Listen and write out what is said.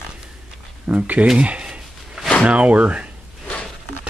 Okay, now we're